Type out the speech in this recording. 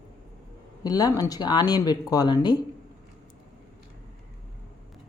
ఇలా మంచిగా ఆనియన్ పెట్టుకోవాలండి.